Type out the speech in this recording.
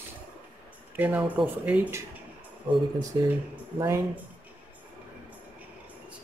10 out of 8, or we can say 9.